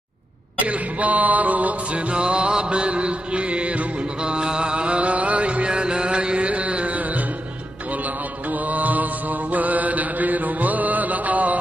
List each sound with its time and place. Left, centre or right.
0.7 s music: right
4.2 s mantra: right